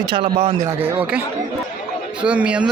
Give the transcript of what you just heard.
చాలా బాగుంది నాకు. ఓకే, సో మీ అందరు.